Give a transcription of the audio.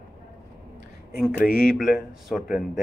Increíble, sorprendente.